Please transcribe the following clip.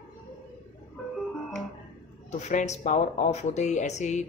तो friends, power of होते ही ऐसे ही।